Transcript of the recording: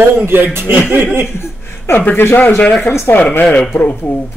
ONG aqui. Não, porque já é aquela história, né? O